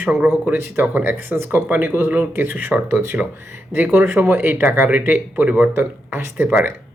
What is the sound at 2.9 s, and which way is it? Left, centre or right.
Speech, right.